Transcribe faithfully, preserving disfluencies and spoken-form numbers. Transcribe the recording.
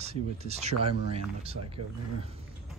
See what this trimaran looks like over here.